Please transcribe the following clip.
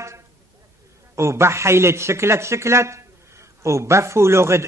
وبحيلة شكلت شكلت وبفولوغد.